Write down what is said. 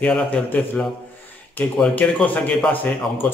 Hacia el Tesla, que cualquier cosa que pase a un coche.